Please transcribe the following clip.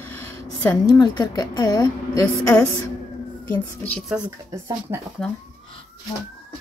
Sen nie ma literkę E, z S, więc wiecie co, zamknę okno. Bo